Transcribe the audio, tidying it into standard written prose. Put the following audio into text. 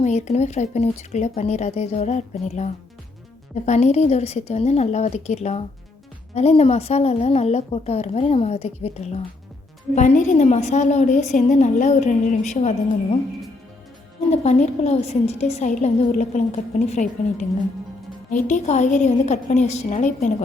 நம்ம ஏற்கனவே ஃப்ரை பண்ணி வச்சுருக்கல பன்னீர், அதை இதோட ஆட் பண்ணிடலாம். இந்த பன்னீரை இதோட சேர்த்து வந்து நல்லா வதக்கிடலாம். அதில் இந்த மசாலாலாம் நல்லா கோட்டாகிற மாதிரி நம்ம வதக்கி விட்டுடலாம். பன்னீர் இந்த மசாலாவோடையே சேர்ந்து நல்லா ஒரு 2 நிமிஷம் வதங்கணும். இந்த பன்னீர் புலாவை செஞ்சுட்டு சைடில் வந்து உருளைக்கிழங்கு கட் பண்ணி ஃப்ரை பண்ணிவிட்டுங்க. நைட்டே காய்கறி வந்து கட் பண்ணி வச்சிட்டனால இப்போ எனக்கு.